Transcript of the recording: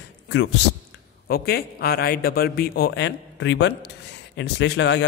groups. Okay, RIBBON ribbon and slash लगा के।